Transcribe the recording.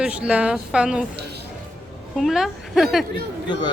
Coś dla fanów Humla.